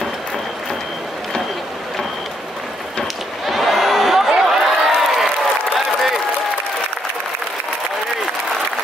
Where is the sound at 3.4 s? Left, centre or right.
Centre.